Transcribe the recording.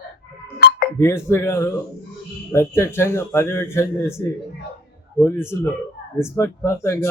DSP గారు ప్రత్యక్షంగా పర్యవేక్షణ చేసి పోలీసులు నిష్పక్షపాతంగా.